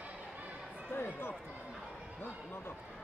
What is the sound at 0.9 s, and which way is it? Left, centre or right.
Run, left.